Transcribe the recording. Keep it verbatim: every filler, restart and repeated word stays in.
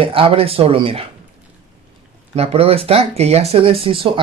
Se abre solo, mira. La prueba está que ya se deshizo.